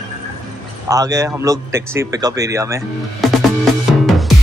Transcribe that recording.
आ गए हम लोग taxi pickup area में।